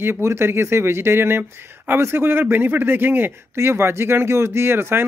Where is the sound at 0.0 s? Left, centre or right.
Right.